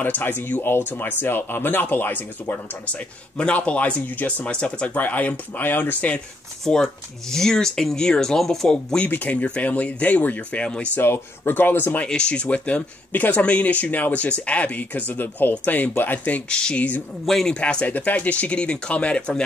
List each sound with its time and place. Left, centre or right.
0.0 s speech: left
3.3 s speech: centre
6.6 s speech: centre
9.0 s speech: left
11.0 s speech: left
12.0 s speech: centre
17.3 s a man's voice: centre
17.6 s speech: centre